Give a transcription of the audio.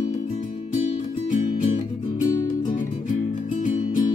(no speech)